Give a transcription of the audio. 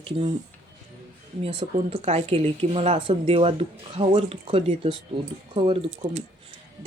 की मी असं कोणतं काय केले की मला असं देवा दुःखावर दुःख देत असतो, दुःखावर दुःख.